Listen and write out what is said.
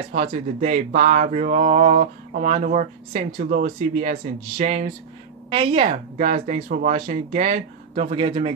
Part of the day. Bye, everyone around the world. Same to Lois, CBS, and James. And yeah, guys, thanks for watching again. Don't forget to make